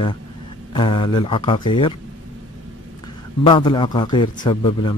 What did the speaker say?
للعقاقير. بعض العقاقير تسبب لنا.